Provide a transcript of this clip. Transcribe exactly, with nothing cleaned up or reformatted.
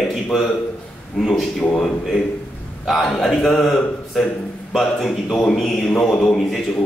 Echipă, nu știu, ani. Adică se bat câmpii două mii nouă două mii zece cu